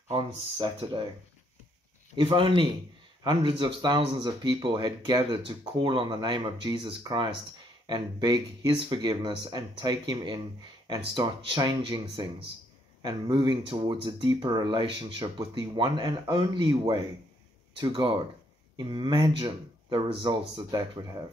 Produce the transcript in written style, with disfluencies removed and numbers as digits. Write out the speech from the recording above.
On Saturday. If only hundreds of thousands of people had gathered to call on the name of Jesus Christ and beg his forgiveness and take him in and start changing things and moving towards a deeper relationship with the one and only way to God. Imagine the results that that would have.